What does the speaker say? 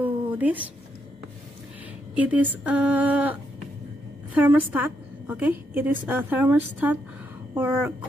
This, it is a thermostat. Okay, it is a thermostat or.